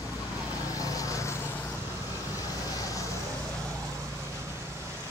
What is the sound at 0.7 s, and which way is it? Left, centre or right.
Vehicle, left.